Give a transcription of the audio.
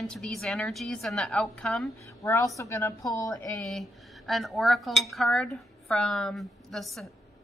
Into these energies and the outcome. We're also going to pull an oracle card from the